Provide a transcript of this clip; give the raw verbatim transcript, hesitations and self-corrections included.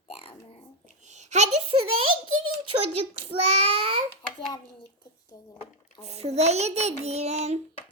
Tamam. Hadi sıraya girin çocuklar. Hadi ya birlikte gidelim. Sıraya dedim.